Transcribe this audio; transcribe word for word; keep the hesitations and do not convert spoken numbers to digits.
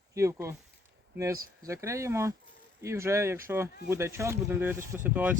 Плівку низ закриємо і вже, якщо буде час, будемо дивитися по ситуації.